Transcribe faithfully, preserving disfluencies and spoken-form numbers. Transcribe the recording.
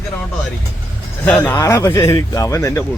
ഓട്ടമായിരിക്കും. നാളെ പക്ഷേ എനിക്ക് അവൻ എന്റെ.